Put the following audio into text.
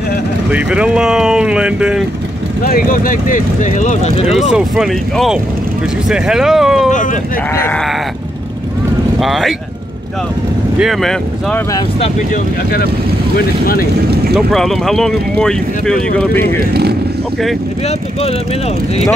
Leave it alone, Lyndon. No, he goes like this. He said hello. I said hello. It was so funny. Oh, because you said hello. Like ah. All right. No. Yeah, man. Sorry, man. I'm stuck with you. I gotta win this money. No problem. How long more you feel you're gonna be here? Okay. If you have to go, let me know.